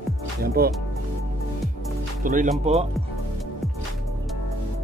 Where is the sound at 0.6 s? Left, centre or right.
Right.